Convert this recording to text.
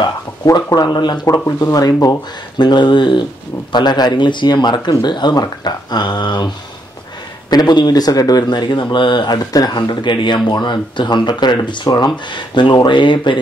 അപ്പോൾ കൂടെ കൂടാനുള്ളതെല്ലാം കൂടെ കുടിക്കുമെന്ന് പറയുമ്പോൾ നിങ്ങളത് പല കാര്യങ്ങളും ചെയ്യാൻ മറക്കുന്നുണ്ട്, അത് മറക്കട്ട. പിന്നെ പുതിയ വീഡിയോസൊക്കെ ആയിട്ട് വരുന്നതായിരിക്കും. നമ്മൾ അടുത്ത 100K അടിക്കാൻ പോകണം. അടുത്ത് 100K അടുപ്പിച്ചിട്ട് വേണം. നിങ്ങൾ കുറേ പേര്.